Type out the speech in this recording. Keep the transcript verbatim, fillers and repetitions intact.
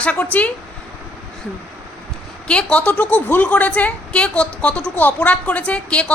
আশা করছি কে কতটুকু ভুল করেছে, কে কতটুকু অপরাধ করেছে, কে।